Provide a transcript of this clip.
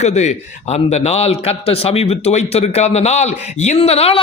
அந்த நாள் கர்த்தர் சமீபித்து வைத்திருக்கிற அந்த நாள் இந்த நாள்.